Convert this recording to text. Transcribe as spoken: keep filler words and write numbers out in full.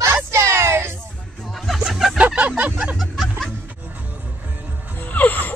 Busters!